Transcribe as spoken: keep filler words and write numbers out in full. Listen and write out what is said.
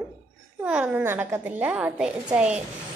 വേറൊന്നും നടക്കത്തില്ല. ആ.